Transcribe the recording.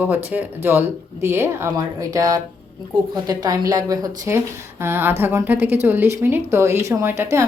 হচ্ছে জল দিয়ে। আমার এটা কুক হতে টাইম লাগবে হচ্ছে আধা ঘন্টা থেকে 40 মিনিট। তো এই সময়টাতে।